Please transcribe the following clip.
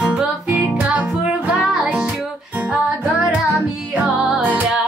Vou ficar por baixo, agora me olha.